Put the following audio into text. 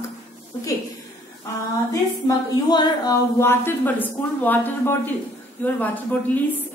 Okay. This mug, your water bottle, school water bottle, your water bottle is